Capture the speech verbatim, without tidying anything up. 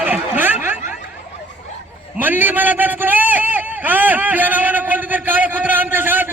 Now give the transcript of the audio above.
मग? म्हणली मला दचकून, काय तुझ्या नावानं कोणतं तरी काळं कुत्रा आमच्या शाळेत.